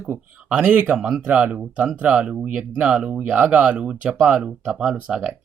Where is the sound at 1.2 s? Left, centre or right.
Centre.